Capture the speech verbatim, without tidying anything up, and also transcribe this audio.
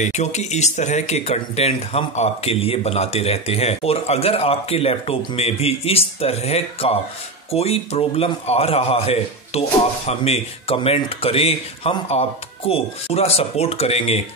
क्योंकि इस तरह के कंटेंट हम आपके लिए बनाते रहते हैं। और अगर आपके लैपटॉप में भी इस तरह का कोई प्रॉब्लम आ रहा है तो आप हमें कमेंट करें, हम आपको पूरा सपोर्ट करेंगे।